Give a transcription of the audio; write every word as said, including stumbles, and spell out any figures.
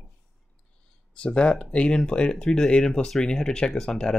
So that eight n three to the eight n plus three, and you have to check this on data.